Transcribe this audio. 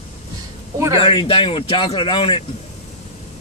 Order. You got anything with chocolate on it?